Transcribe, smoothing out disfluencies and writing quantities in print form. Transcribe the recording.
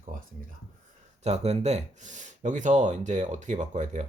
것 같습니다. 자, 그런데 여기서 이제 어떻게 바꿔야 돼요?